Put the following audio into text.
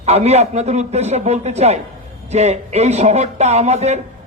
আমি আপনাদের উদ্দেশ্যে বলতে চাই যে এই শহরটা আমাদের।